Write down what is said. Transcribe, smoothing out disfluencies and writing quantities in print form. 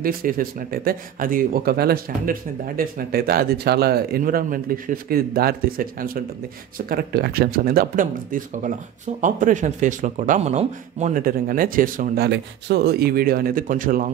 Release చేసేసినట్టయితే అది ఒకవేళ స్టాండర్డ్స్ని దాటేసినట్టయితే అది చాలా ఎన్విరాన్మెంటల్ ఇష్యూస్కి దారి తీసే ఛాన్స్ ఉంటుంది. So correct actions అనేది అప్పుడే మనం తీసుకోగలం. సో ఆపరేషన్ ఫేస్లో కూడా మనం మానిటరింగ్ అనేది చేస్తూ ఉండాలి. సో ఈ వీడియో అనేది కొంచెం లాంగ్.